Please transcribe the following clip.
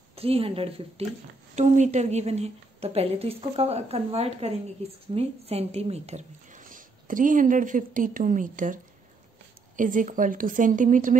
352 metre given है। तो पहले तो इसको कन्वर्ट करेंगे किसमें, सेंटीमीटर में। 352 metre is equal to centimetre में।